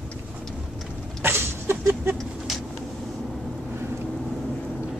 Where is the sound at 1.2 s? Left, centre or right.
Right.